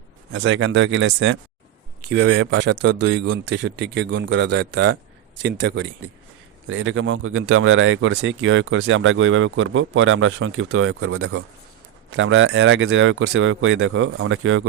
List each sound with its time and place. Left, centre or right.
0.3 s speech: right
2.0 s speech: right